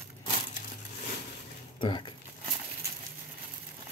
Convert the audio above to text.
Так.